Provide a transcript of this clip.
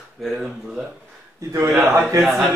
Verelim burada. Bir de öyle hak etsin.